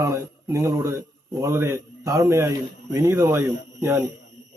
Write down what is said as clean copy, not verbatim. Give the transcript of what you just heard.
നിങ്ങളോട് വളരെ താഴ്മയായും വിനീതമായും ഞാൻ.